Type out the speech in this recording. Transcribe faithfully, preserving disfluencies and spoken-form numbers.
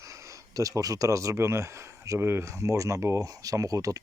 To jest po prostu teraz zrobione, żeby można było samochód.